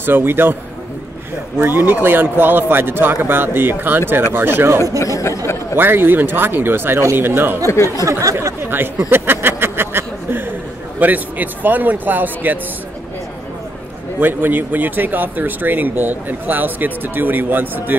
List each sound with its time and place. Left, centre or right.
0.0 s a man's voice: right
1.6 s a man's voice: right
4.9 s speech: left
5.8 s a man's voice: right
7.6 s speech: left
8.0 s a sound: right
8.5 s a sound: right
11.0 s speech: right
14.2 s speech: right